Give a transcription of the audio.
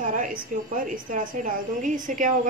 सारा इसके ऊपर इस तरह से डाल दूंगी। इससे क्या होगा,